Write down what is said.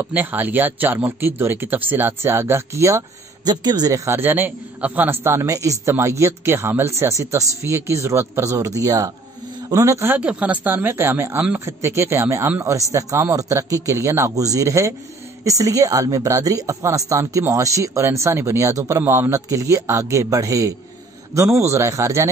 अपने हालिया 4 मुल्की दौरे की तफसीलात से आगाह किया, जबकि वज़ीर ख़ारजा ने अफ़गानिस्तान में इज्तिमाइयत के हामिल सियासी तस्फ़िये की ज़रूरत पर जोर दिया। उन्होंने कहा कि अफ़गानिस्तान में क़याम अमन खित्ते के क़याम अमन और इस्तेहकाम और तरक्की के लिए नागुज़ीर है, इसलिए आलमी बरादरी अफ़गानिस्तान की मुआशी और इंसानी बुनियादों पर मुआवनत के लिए आगे बढ़े। दोनों वज़राए ख़ारजा ने।